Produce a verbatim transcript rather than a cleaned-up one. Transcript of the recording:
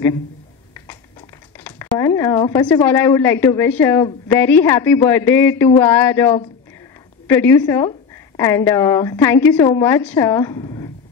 One, uh, first of all, I would like to wish a very happy birthday to our uh, producer, and uh, thank you so much. Uh,